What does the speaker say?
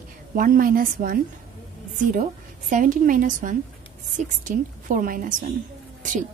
1 minus 1 0, 17 minus 1 16, 4 minus 1 3।